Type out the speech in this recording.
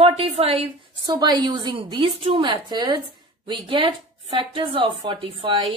45. So by using these two methods, we get factors of 45.